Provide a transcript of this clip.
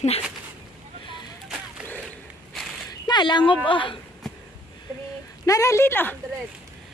Na. Nalangob oh. Naralil oh.